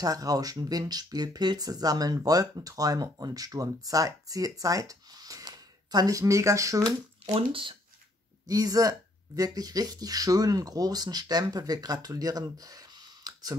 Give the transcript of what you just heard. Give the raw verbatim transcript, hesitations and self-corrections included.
Rauschen, Windspiel, Pilze sammeln, Wolkenträume und Sturmzeit. Fand ich mega schön. Und diese wirklich richtig schönen großen Stempel. Wir gratulieren zum